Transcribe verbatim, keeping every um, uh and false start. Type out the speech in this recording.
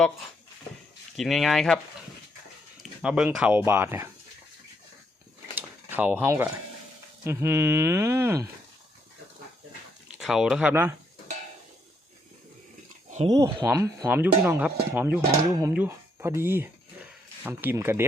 อก กินง่ายๆครับ มาเบิ้งเข่าบาทเนี่ย เข่าเฮากะ อือหือ เข่านะครับนะ โอ้หอมหอมอยู่พี่น้องครับ หอมอยู่หอมอยู่หอมอยู่พอดี น้ำจิ้มกระเด็ด